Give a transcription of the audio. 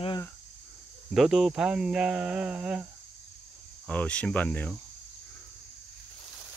너도 봤냐? 신봤네요.